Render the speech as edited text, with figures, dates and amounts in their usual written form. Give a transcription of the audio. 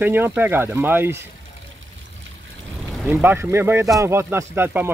Tem nenhuma pegada, mas embaixo mesmo eu ia dar uma volta na cidade para mostrar.